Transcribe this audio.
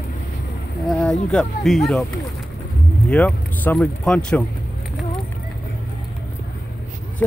You got beat up. Yep, somebody punch him. No.